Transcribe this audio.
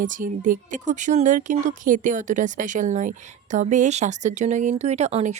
দেখতে খুব সুন্দর, কিন্তু খেতে অতটা স্পেশাল নয়, তবে স্বাস্থ্যের জন্য কিন্তু এটা অনেক।